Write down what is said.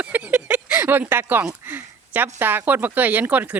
เบิ่งตากล้อง จับตาคนบ่เคยเห็นคนขึ้น